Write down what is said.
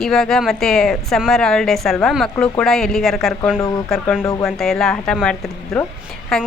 ಇವಾಗ ಮತ್ತೆ summer holidays ಅಲ್ವಾ, ಮಕ್ಕಳು ಕೂಡ ಎಲ್ಲಿಗಾರ ಕರ್ಕೊಂಡು ಹೋಗು ಕರ್ಕೊಂಡು ಹೋಗು ಅಂತ ಎಲ್ಲ ಹಠ ಮಾಡ್ತಿದ್ರು.